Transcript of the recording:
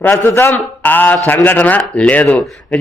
ప్రస్తుతం ఆ సంఘటన లేదు.